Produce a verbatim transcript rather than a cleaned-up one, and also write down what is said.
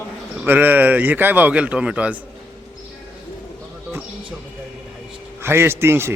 बरं, हे काय भाव गेलं टोमॅटो आज? हायेस्ट तीनशे.